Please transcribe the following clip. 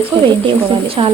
వేయించుకోవాలి. చాలా.